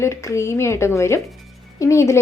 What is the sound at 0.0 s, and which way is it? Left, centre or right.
Speech, left.